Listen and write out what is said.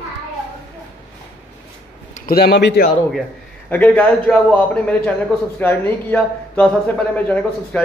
खुज़ैमा भी तैयार हो गया। अगर गाइस जो है वो आपने मेरे चैनल को सब्सक्राइब नहीं किया तो आप सबसे पहले मेरे चैनल को सब्सक्राइब।